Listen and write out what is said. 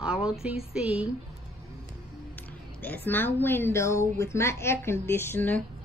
ROTC. That's my window with my air conditioner.